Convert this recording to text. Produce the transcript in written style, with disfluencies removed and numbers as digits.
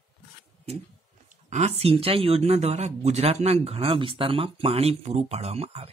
આ સિંચાઈ યોજના દ્વારા ગુજરાતના ઘણા વિસ્તારમાં પાણી પૂરું પાડવામાં આવે.